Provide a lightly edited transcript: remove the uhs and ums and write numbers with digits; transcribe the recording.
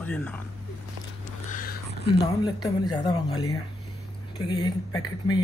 और ये नान लगता है मैंने ज़्यादा मंगा लिया क्योंकि एक पैकेट में।